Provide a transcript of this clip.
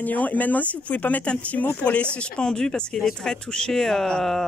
Il m'a demandé si vous pouvez pas mettre un petit mot pour les suspendus parce qu'il est très touché.